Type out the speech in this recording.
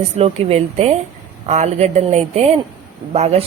లోకి వెళ్తే ఆలుగడ్డలను అయితే బాగా.